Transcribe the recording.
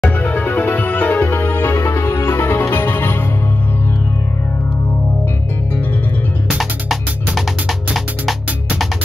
(no speech)